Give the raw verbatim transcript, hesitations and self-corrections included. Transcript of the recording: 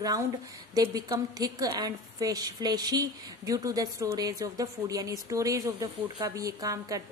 Ground they become thick and fleshy due to the storage of the food, यानी storage of the food का भी ये काम करते।